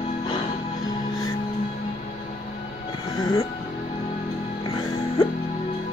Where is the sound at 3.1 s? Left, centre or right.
Centre.